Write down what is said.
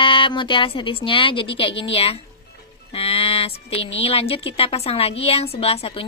Mutiara sintetisnya jadi kayak gini ya. Nah, seperti ini. Lanjut kita pasang lagi yang sebelah satunya.